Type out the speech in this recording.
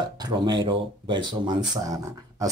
Romero versus Manzana.